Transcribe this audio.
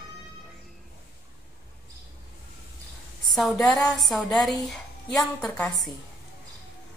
Saudara-saudari yang terkasih.